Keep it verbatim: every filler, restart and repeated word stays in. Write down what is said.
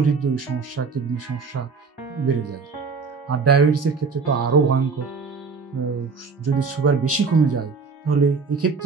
হৃদরোগের সমস্যা, কিডনির সমস্যা বেড়ে যায়। আর ডায়াবেটিসের ক্ষেত্রে তো আরও ভয়ঙ্কর, যদি সুগার বেশি কমে যায় তাহলে এক্ষেত্রে।